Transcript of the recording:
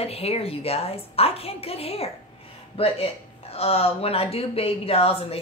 Hair, you guys. I can't cut hair. But when I do Babydolls and they